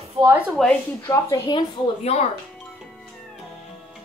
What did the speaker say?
Flies away, he drops a handful of yarn.